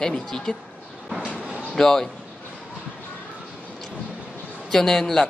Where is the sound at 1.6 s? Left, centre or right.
Centre.